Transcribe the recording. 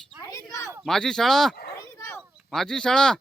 माझी शाळा, माझी शाळा.